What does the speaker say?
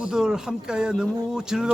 들 함께하여 너무 즐겁.